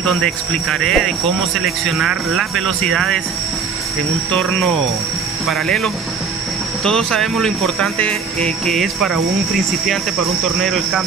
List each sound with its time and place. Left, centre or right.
0.0 s speech: centre
4.3 s speech: centre
10.6 s speech: centre